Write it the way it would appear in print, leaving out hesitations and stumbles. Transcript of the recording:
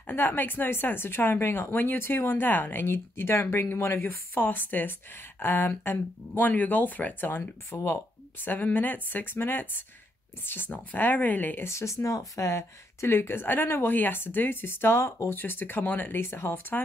And that makes no sense to try and bring on when you're 2-1 down and you don't bring one of your fastest and one of your goal threats on for what, 7 minutes, 6 minutes? It's just not fair, really. It's just not fair to Lucas. I don't know what he has to do to start or just to come on at least at half time.